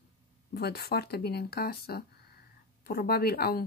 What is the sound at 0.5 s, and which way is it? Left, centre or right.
Speech, left.